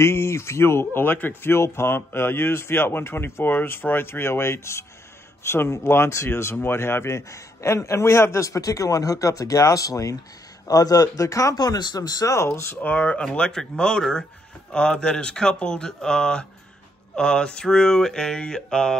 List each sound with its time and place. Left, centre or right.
0.0 s speech: left
10.7 s speech: left
12.4 s speech: left
13.2 s a sound: centre